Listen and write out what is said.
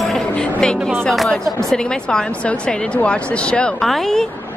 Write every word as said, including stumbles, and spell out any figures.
Thank you so much. I'm sitting in my spot. I'm so excited to watch this show. I